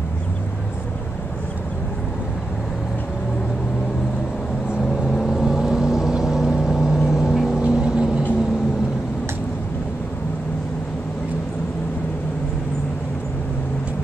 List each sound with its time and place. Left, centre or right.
5.1 s vehicle: centre